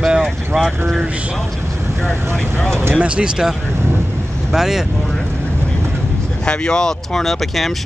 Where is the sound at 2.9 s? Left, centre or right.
Right.